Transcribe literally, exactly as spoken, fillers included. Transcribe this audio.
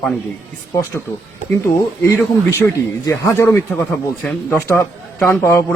পানি দিই, স্পষ্ট তো। কিন্তু এইরকম বিষয়টি যে হাজারো মিথ্যা কথা বলছেন, দশটা ত্রাণ পাওয়ার পরে।